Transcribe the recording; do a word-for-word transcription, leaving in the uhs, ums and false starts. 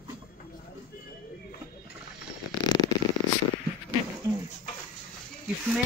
इसमें।